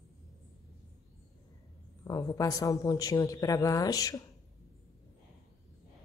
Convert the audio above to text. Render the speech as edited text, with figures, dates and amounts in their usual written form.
Ó, vou passar um pontinho aqui pra baixo.